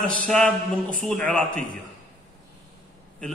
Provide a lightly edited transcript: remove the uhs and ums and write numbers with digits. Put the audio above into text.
الشاب من أصول عراقية.